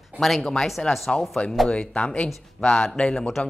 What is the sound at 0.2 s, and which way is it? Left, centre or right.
Speech, centre.